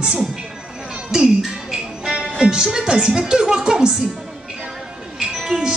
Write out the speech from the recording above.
你有啥物代志欲对我讲是？其